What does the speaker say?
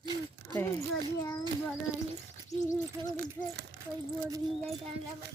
যদি আমি বড় হলে হিংসা করে ওই গরু নিয়ে যাই তাহলে।